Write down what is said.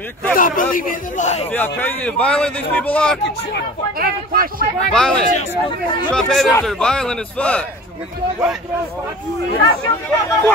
Stop believing in the lie. See how crazy and violent these people are? I have a question. Violent. Trump haters are violent as fuck.